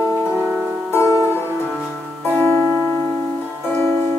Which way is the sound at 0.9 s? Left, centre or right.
Left.